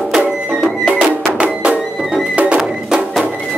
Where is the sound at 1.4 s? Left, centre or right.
Centre.